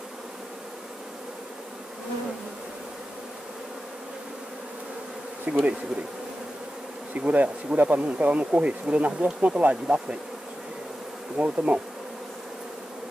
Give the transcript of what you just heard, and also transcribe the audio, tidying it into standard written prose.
Segura aí, segura aí. Segura ela, segura pra ela não correr. Segura nas duas pontas lá de da frente. Com a outra mão.